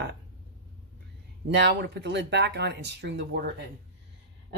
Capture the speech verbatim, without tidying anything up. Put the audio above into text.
Now I want to put the lid back on and stream the water in.